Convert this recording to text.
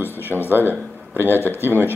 Присутствующим в зале принять активное.